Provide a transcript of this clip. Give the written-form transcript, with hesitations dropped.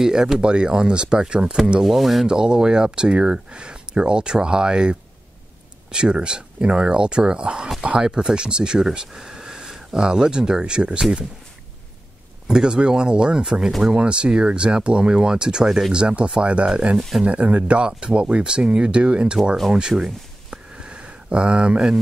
Everybody on the spectrum, from the low end all the way up to your ultra high shooters, you know, your ultra high proficiency shooters, legendary shooters even. Because we want to learn from you. We want to see your example, and we want to try to exemplify that and adopt what we've seen you do into our own shooting. And